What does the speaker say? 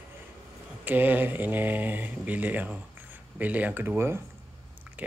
Okey, ini bilik yang kedua. Okey.